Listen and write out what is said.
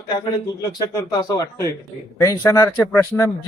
त्याकडे दुर्लक्ष करता असं वाटतंय. पेन्शनरचे प्रश्न.